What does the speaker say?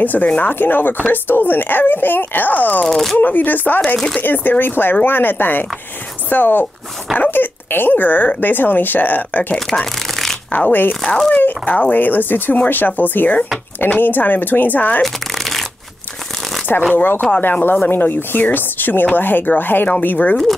So they're knocking over crystals and everything else. I don't know if you just saw that. Get the instant replay. Rewind that thing. So I don't get anger. They telling me shut up. Okay, fine. I'll wait. I'll wait. I'll wait. Let's do two more shuffles here. In the meantime, in between time, just have a little roll call down below. Let me know you here. Shoot me a little hey girl, hey, don't be rude.